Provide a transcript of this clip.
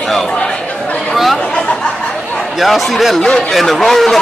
No. Bruh. Y'all see that look and the roll of